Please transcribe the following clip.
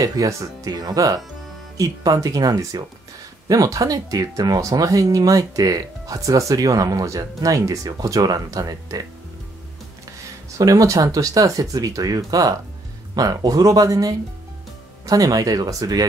増やすっていうのが一般的なんですよ。でも種って言ってもその辺に撒いて発芽するようなものじゃないんですよ、胡蝶蘭の種って。それもちゃんとした設備というか、まあお風呂場でね、種まいたりとかするや